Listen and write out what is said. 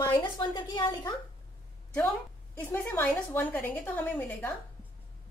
-1 करके यहाँ लिखा, जब हम इसमें से -1 करेंगे तो हमें मिलेगा।